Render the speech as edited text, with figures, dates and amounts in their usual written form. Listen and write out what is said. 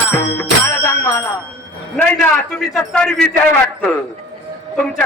मला सांग मला. नाही ना, तुम्ही तर तडवीत आहे वाटतं तुमच्या.